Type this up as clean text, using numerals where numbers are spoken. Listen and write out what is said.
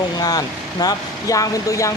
รงงานนะครับยางเป็นตัวยาง